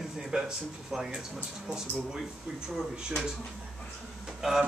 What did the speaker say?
Anything about simplifying it as much as possible, we probably should.